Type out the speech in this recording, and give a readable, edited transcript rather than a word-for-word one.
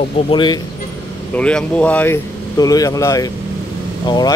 Po muli, tuloy ang buhay, tuloy ang life. Alright.